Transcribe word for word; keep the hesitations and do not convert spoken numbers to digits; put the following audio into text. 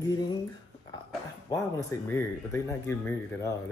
Getting, why I want to say married, but they not getting married at all.